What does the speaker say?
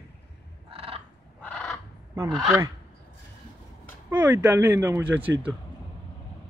Vamos pues. Uy, tan lindo muchachito.